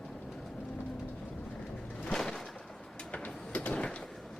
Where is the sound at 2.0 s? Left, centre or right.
Centre.